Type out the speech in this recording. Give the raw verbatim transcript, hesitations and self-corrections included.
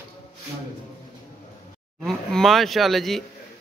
माशाअल्लाह जी।